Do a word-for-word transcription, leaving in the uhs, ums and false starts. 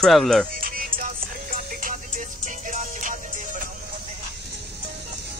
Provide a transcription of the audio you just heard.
Traveler.